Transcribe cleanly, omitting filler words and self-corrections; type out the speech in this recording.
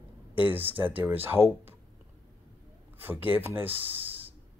is that there is hope, forgiveness,